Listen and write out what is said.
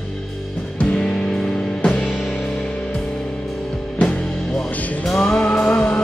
Washing up.